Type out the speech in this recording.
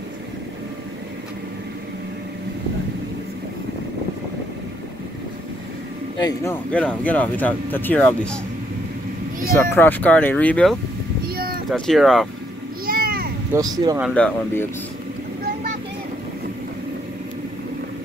Hey, no, get off, get off. It's a tear off this. It's a crash car they rebuild. Yeah. It's a tear off. Yeah. Just sit down on that one, babes. I'm going back in.